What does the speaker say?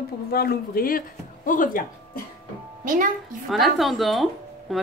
Pour pouvoir l'ouvrir, on revient. Mais non, il faut En attendant, on va